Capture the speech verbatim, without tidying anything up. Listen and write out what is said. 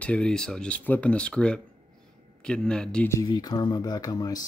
So just flipping the script, getting that D G V karma back on my